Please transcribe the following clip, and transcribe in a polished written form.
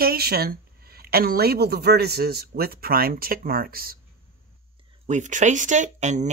And label the vertices with prime tick marks. We've traced it and